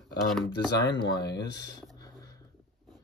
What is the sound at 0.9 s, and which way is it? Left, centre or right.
Speech, centre.